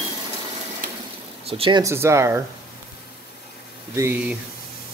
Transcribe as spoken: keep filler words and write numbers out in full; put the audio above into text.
So chances are the